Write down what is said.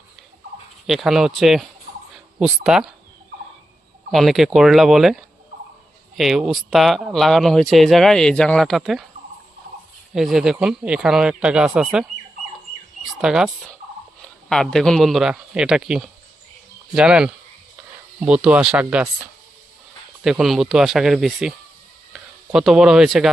এখানে হচ্ছে উস্তা, অনেকে করলা বলে। এই উস্তা লাগানো হয়েছে এই জায়গায়, এই জানলাটাতে। এই যে দেখুন, এখানেও একটা গাছ আছে, উস্তা গাছ। আর দেখুন বন্ধুরা, এটা কি জানেন? বতুয়া শাক গাছ। দেখুন বতুয়া শাকের বিচি কত বড় হয়েছে গাছ।